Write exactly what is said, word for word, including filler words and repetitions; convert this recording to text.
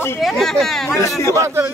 হ্যাঁ।